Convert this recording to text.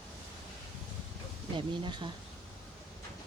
แบบนี้นะคะ